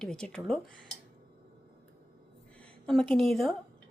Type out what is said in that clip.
വെച്ചിട്ടുള്ളൂ. നമുക്കിനി ഇത്